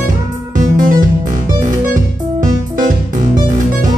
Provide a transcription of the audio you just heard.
(no speech)